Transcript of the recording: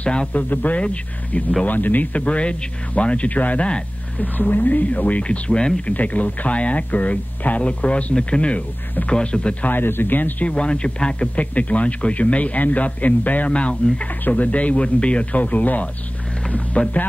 South of the bridge. You can go underneath the bridge. Why don't you try that? Could swim. We could swim. You can take a little kayak or paddle across in a canoe. Of course, if the tide is against you, why don't you pack a picnic lunch, because you may end up in Bear Mountain, so the day wouldn't be a total loss. But